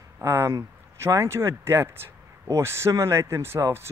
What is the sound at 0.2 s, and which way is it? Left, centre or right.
Speech, right.